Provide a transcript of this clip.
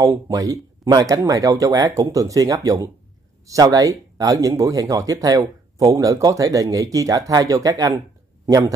Âu, Mỹ mà cánh mày râu châu Á cũng thường xuyên áp dụng. Sau đấy, ở những buổi hẹn hò tiếp theo, phụ nữ có thể đề nghị chi trả thay cho các anh nhằm.